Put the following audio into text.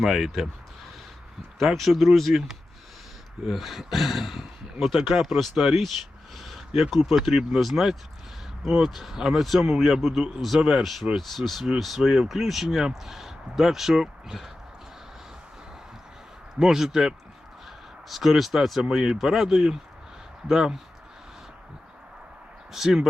Знаєте. Так що, друзі, отака проста річ, яку потрібно знати. От, а на цьому я буду завершувати своє включення. Так що можете скористатися моєю порадою. Да. Всім